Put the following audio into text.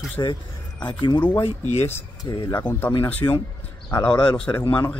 Sucede aquí en Uruguay y es la contaminación a la hora de los seres humanos.